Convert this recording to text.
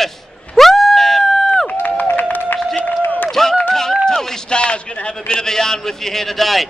Woo! Tully Star's going to have a bit of a yarn with you here today.